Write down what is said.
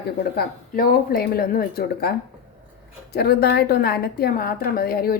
കൊടുക്കാം. ലോ ഫ്ലെയിമിലൊന്ന് വെച്ച് കൊടുക്കാം. ചെറുതായിട്ടൊന്ന് അനത്തിയാൽ മാത്രം മതി. അരി.